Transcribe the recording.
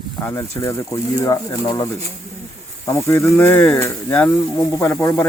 ആ നെൽച്ചെടി അത് കൊയ്യുക എന്നുള്ളത് നമുക്ക് ഇതിന്ന് ഞാൻ മുമ്പ് പലപ്പോഴും.